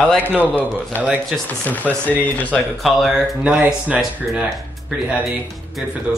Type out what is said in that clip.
I like no logos. I like just the simplicity, just like a color. Nice, nice crew neck. Pretty heavy, good for those